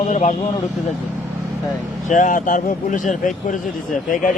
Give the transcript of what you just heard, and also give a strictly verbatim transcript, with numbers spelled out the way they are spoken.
আমাদের বাসভবনে ঢুকতে চাইছে। সে তারপর পুলিশের ফেক পরিচয় দিছে, ফেক আইডি।